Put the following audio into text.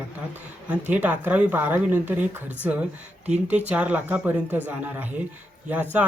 लागतात आणि थेट 11वी 12वीनंतर हे खर्च 3 ते 4 लाखापर्यंत जाणार आहे. याचा.